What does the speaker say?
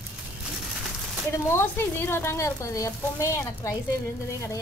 இது மோஸ்ட்லி 0 தாங்க இருக்கும். இது எப்பவுமே எனக்கு ப்ரைஸே விழுந்ததே கிடையாது.